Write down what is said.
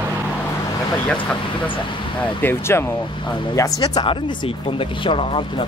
やっぱりいいやつ買ってください。はい、で、うちはもう安いやつあるんですよ。1本だけヒョローンってな。